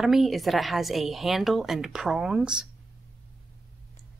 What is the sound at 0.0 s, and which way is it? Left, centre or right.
A woman's voice, centre.